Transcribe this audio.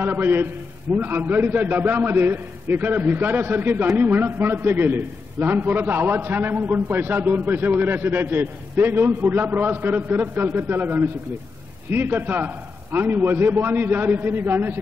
आला पाहिजेत म्हणून आगगाडीच्या डब्यामध्ये एखाद्या भिकाऱ्यासारखी गाणी म्हणत म्हणत ते गेले. लहान पोराचा आवाज छान आहे म्हणून कोण पैसा दोन पैसे वगैरे असे द्यायचे, ते घेऊन पुढला प्रवास करत करत कलकत्त्याला गाणं शिकले. ही कथा आणि वझेबुवानी ज्या रीतीने गाणं